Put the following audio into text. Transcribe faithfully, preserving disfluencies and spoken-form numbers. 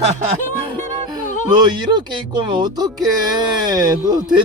너 이렇게 입고 오면 어떡해. 너 대.